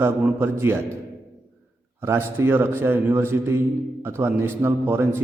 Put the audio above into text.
ગુણ ફરજિયાત. રાષ્ટ્રીય રક્ષા યુનિવર્સિટી અથવા નેશનલ ફોરેન્સિક.